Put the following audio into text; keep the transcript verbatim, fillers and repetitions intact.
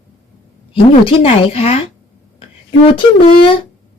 เห็นอยู่ที่ไหนคะ อยู่ที่มือ